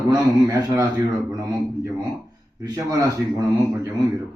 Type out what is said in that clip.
குணமும் மேஷராசியோட குணமும் கொஞ்சமும் ரிஷபராசி குணமும் கொஞ்சமும் இருக்கும்.